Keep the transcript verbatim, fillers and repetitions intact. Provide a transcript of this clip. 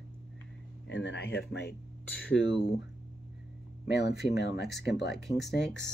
And then I have my two male and female Mexican black king snakes.